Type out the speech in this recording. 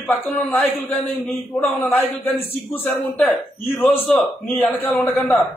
పక్కన ఉన్న నాయకులు కానీ నీ కూడా ఉన్న నాయకులు కానీ సిగ్గు శరం ఉంటే ఈ రోజుతో నీ వెనకాల ఉండకుండా.